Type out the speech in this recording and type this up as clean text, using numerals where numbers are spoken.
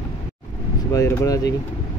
उसके बाद ये रबड़ आ जाएगी।